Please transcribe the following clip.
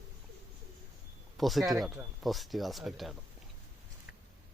പോസിറ്റീവാണ്, positive aspect ആണ്.